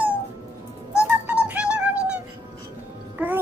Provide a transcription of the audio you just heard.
এই কোম্পানি ভালো হবে না।